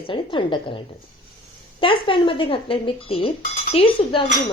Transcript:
आणि थंड करायला ठेवायचं. त्याच पॅनमध्ये घातले मी तीळ. तीळ सुद्धा अगदी.